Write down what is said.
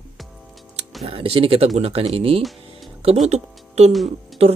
Nah, di sini kita gunakan ini. Kemudian untuk turn